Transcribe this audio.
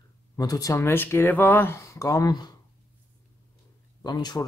Մթության մեջ կերևա կամ ինչ որ։